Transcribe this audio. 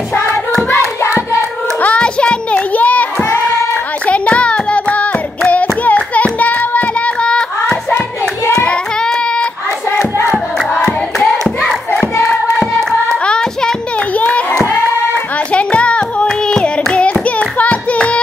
አሸንዬ አሸንዳ አበባ እርግፍግፍ እንደ ወለባ። አሸንዬ አሸንዳ ሆይ እርግፍግፍ።